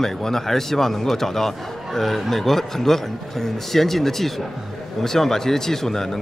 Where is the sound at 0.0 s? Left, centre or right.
Centre.